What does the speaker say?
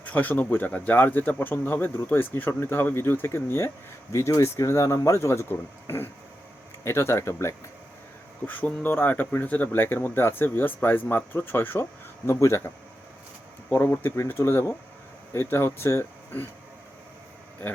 690 টাকা। যার যেটা পছন্দ হবে দ্রুত স্ক্রিনশট নিতে হবে ভিডিও থেকে, নিয়ে ভিডিও স্ক্রিনে দেওয়া নাম্বারে যোগাযোগ করুন। এটা হচ্ছে আরেকটা ব্ল্যাক, খুব সুন্দর। আর একটা প্রিন্ট হচ্ছে, এটা ব্ল্যাকের মধ্যে আছে ভিউয়ার্স, প্রাইস মাত্র 690 টাকা। পরবর্তী প্রিন্টে চলে যাব। এটা হচ্ছে।